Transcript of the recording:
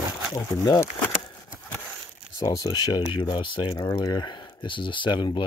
Open it up. This also shows you what I was saying earlier. This is a 7-blade.